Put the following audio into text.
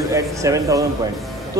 At 7000 point.